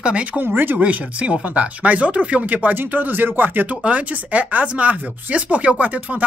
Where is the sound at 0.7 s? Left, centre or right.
Right.